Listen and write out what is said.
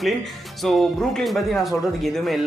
So Brooklyn பற்றி நான் சொல்கிறதுக்கு எதுவுமே இல்லை.